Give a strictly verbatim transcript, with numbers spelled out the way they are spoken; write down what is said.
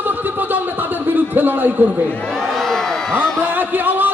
পরবর্তী প্রজন্মে তাদের বিরুদ্ধে লড়াই করবে। আমরা একই আওয়াজ।